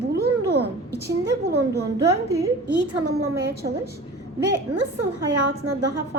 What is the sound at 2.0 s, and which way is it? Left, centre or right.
Speech, centre.